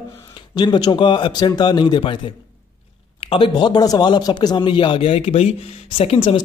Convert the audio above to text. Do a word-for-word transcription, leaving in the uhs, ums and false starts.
जिन बच्चों का एब्सेंट था नहीं दे पाए थे। अब एक बहुत बड़ा सवाल आप सबके सामने ये आ गया है कि भाई सेकंड सेमेस्टर।